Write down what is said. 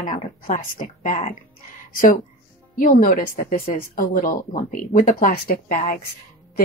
Out of plastic bag. So you'll notice that this is a little lumpy. With the plastic bags,